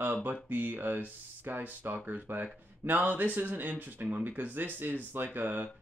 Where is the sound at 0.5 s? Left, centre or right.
Right.